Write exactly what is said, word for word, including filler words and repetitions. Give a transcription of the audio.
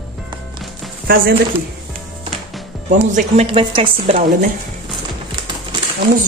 Fazendo aqui. Vamos ver como é que vai ficar esse brownie, né? Vamos